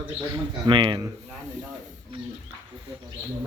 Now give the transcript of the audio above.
แม่น งานน้อยๆ